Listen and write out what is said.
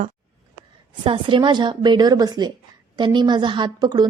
सासरे माझ्या बेडवर बसले. त्यांनी माझा हात पकडून.